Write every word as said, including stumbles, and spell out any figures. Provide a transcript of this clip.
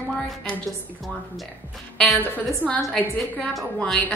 Mark and just go on from there. And for this month, I did grab a wine.